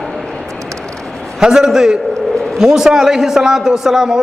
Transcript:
ஹஸரத் மூசா அலைஹி ஸலாத்து வஸலாம்.